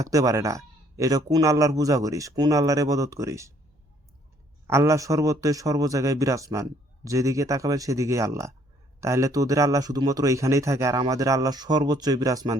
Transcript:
থাকতে পারে না। এটা কোন আল্লাহর পূজা করিস, কোন আল্লাহর ইবাদত করিস? আল্লাহ সর্বত্র সর্ব জায়গায় বিরাজমান, যেদিকে তাকাবেন সেদিকেই আল্লাহ। তাহলে তোদের আল্লাহ শুধুমাত্র এখানেই থাকে, আর আমাদের আল্লাহ সর্বোচ্চ বিরাজমান।